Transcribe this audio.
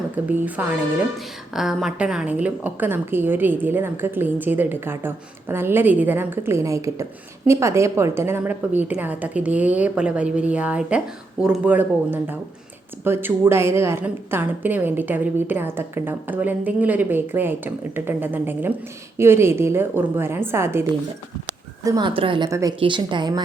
നമുക്ക് ബീഫാണെങ്കിലും മട്ടൺ ആണെങ്കിലും ഒക്കെ നമുക്ക് ഈ ഒരു രീതിയിൽ നമുക്ക് ക്ലീൻ ചെയ്തെടുക്കാം കേട്ടോ. അപ്പോൾ നല്ല രീതിയിൽ തന്നെ നമുക്ക് ക്ലീനായി കിട്ടും. ഇനിയിപ്പോൾ അതേപോലെ തന്നെ നമ്മുടെ ഇപ്പോൾ വീട്ടിനകത്തൊക്കെ ഇതേപോലെ വരി വരിയായിട്ട് ഉറുമ്പുകൾ പോകുന്നുണ്ടാവും. ഇപ്പോൾ ചൂടായത് കാരണം തണുപ്പിന് വേണ്ടിയിട്ട് അവർ വീട്ടിനകത്തൊക്കെ ഉണ്ടാവും. അതുപോലെ എന്തെങ്കിലും ഒരു ബേക്കറി ഐറ്റം ഇട്ടിട്ടുണ്ടെന്നുണ്ടെങ്കിലും ഈ ഒരു രീതിയിൽ ഉറുമ്പ് വരാൻ സാധ്യതയുണ്ട്. അത് മാത്രമല്ല, ഇപ്പോൾ വെക്കേഷൻ ടൈം.